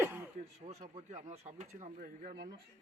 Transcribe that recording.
সমিতির সহসভাপতি, আপনারা সবই ছিলেন, আমরা এরিয়ার মানুষ।